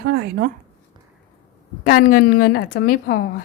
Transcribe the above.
ท่าไหร่เนาะ การเงินเงินอาจจะไม่พอ